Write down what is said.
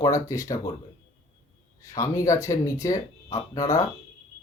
করার চেষ্টা করবেন। স্বামী গাছের নিচে আপনারা।